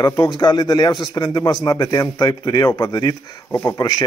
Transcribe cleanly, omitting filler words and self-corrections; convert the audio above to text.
Toks gal idealiausias sprendimas, na, bet ten taip turėjau padaryt, o paprasčiausiai.